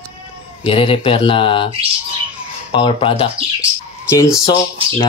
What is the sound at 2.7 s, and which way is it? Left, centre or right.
Speech, centre.